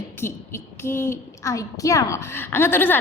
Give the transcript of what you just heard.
ഇക്കിയാണോ അങ്ങനത്തെ ഒരു.